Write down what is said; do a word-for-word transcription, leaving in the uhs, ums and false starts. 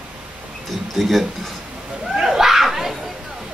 They, they get.